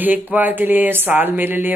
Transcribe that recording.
एक बार के लिए ये साल मेरे लिए।